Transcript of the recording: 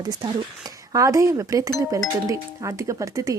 సాధిస్తారు. ఆదాయం విపరీతంగా పెరుగుతుంది. ఆర్థిక పరిస్థితి.